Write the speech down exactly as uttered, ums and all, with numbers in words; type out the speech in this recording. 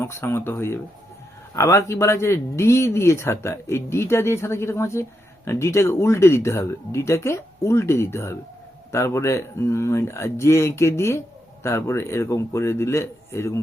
নকশা মতো হয়ে যাবে। আবার কি বলা আছে? ডি দিয়ে ছাতা। এই ডিটা দিয়ে ছাতা কিরকম আছে না, ডিটাকে উল্টে দিতে হবে, ডিটাকে উল্টে দিতে হবে। তারপরে জে এঁকে দিয়ে তারপরে এরকম করে দিলে এরকম।